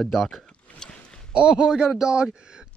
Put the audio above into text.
A duck. Oh, I got a dog.